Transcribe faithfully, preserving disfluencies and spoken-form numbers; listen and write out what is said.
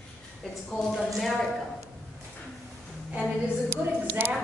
It's called America. And it is a good example.